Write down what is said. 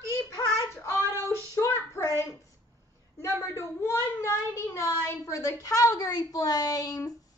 Patch auto short print, number to 199 for the Calgary Flames,